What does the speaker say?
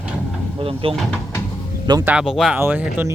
บ่ต้องจง หลวงตาบอกว่าเอาไว้ให้ต้นนี้